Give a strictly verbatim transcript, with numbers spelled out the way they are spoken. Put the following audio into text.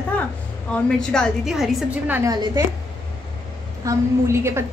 था और मिर्च डाल दी थी। हरी सब्जी बनाने वाले थे हम, मूली के पत्ते।